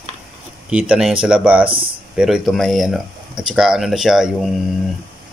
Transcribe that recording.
Kita na yung sa labas, pero ito may ano, at saka ano na siya yung.